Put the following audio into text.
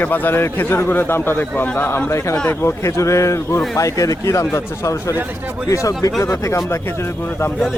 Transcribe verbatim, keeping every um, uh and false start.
বাজারের খেজুর গুড়ের দামটা দেখবো আমরা। আমরা এখানে দেখবো খেজুরের গুড় পাইকারি কি দাম যাচ্ছে, সরাসরি কৃষক বিক্রেতা থেকে আমরা খেজুরের গুড়ের দাম জানবো।